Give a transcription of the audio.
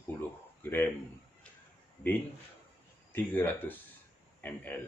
Gram bin 300 ml.